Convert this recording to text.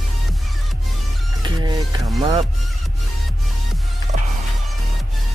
Okay, come up.